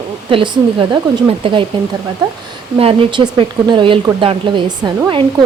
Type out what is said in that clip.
తెలుస్తుంది కదా, కొంచెం మెత్తగా అయిపోయిన తర్వాత మ్యారినేట్ చేసి పెట్టుకున్న రొయ్యలు కూడా దాంట్లో వేసాను. అండ్.